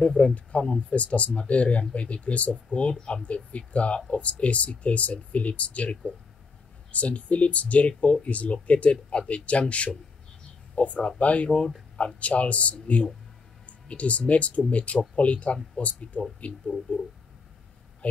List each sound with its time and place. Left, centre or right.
0.0 s speech: left